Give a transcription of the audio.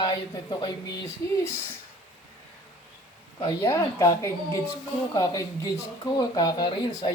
Ayop nito kay Mrs. Ayan, kaka-engage ko, kaka-reels.